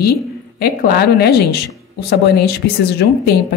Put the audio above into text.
E, é claro, né, gente, o sabonete precisa de um tempo.